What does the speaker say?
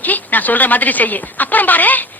நான் சொல்ற மாதிரி செய்யு, அப்புறம் பாரு.